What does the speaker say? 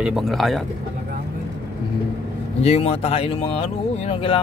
Ibang layat. Talaga. Hindi yung mga tae ng mga ano, yun ang kailangan.